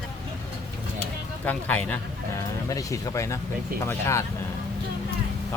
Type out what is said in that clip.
เนี่ย กั้งไข่นะไม่ได้ฉีดเข้าไปนะ ไม่ฉีด ธรรมชาติ